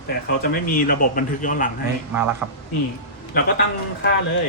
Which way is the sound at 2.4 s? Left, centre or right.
Centre.